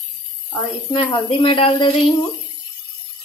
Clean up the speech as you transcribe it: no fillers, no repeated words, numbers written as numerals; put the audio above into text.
और इसमें हल्दी मैं डाल दे रही हूँ।